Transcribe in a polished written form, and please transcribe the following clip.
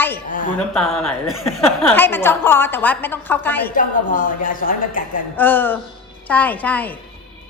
ดูน้ำตาไหลเลย ให้มันจ้องพอแต่ว่าไม่ต้องเข้าใกล้ มันจ้องก็พออย่าสอนมันกัดกัน เออ ใช่ใช่